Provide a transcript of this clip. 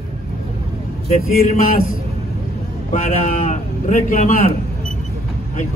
De firmas para reclamar al